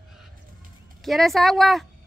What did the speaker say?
¿Quieres agua?